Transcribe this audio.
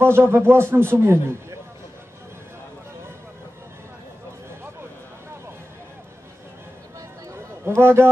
Uważa we własnym sumieniu. Uwaga!